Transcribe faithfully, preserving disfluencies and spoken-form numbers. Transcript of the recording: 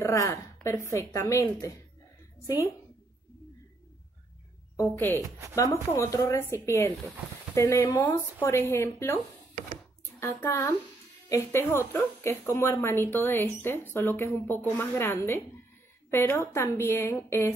Cerrar perfectamente, ¿sí? Ok, vamos con otro recipiente. Tenemos, por ejemplo, acá, este es otro, que es como hermanito de este, solo que es un poco más grande, pero también es